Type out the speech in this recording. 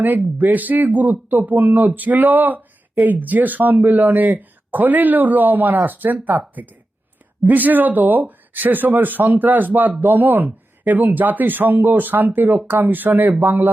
অনেক বেশি গুরুত্বপূর্ণ ছিল এই যে সম্মেলনে খলিলুর রহমান আসছেন তার থেকে। বিশেষত সে সময় সন্ত্রাসবাদ দমন এবং জাতিসংঘ শান্তিরক্ষা মিশনে বাংলা।